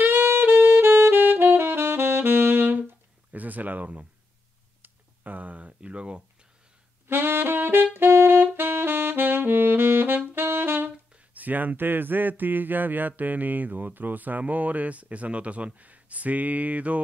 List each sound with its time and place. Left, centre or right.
0.0 s saxophone: right
3.3 s speech: right
7.1 s saxophone: right
11.3 s speech: right